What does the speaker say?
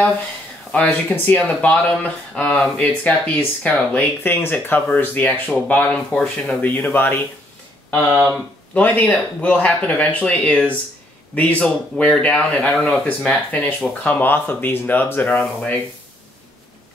As you can see on the bottom, it's got these kind of leg things that covers the actual bottom portion of the unibody. The only thing that will happen eventually is these will wear down, and I don't know if this matte finish will come off of these nubs that are on the leg.